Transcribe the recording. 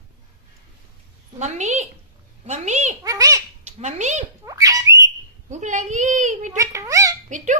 Mummy mummy mummy भूख लगी। मिट्टू मिट्टू।